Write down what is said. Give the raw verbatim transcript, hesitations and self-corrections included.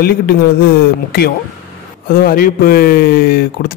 ஜல்லிக்கட்டுங்கிறது முக்கியம். அதுவும் அறிவிப்பு கொடுத்து.